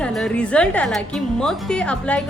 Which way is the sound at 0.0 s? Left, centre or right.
Centre.